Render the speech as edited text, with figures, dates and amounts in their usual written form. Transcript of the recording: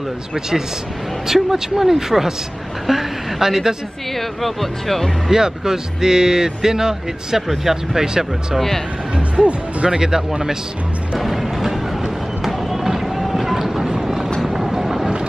Which is too much money for us. And it doesn't see a robot show. Yeah, because the dinner, it's separate. You have to pay separate. So yeah. Whew, we're gonna give that one a miss.